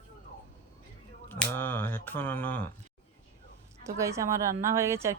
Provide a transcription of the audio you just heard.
Headphone no. তো guys, আমার রান্না হয়ে গেছে। আর।